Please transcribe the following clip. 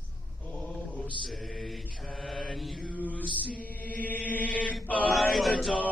Oh, say, can you see by the